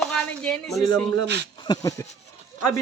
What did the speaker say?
Mukha ni Genesis eh. Malilamlam.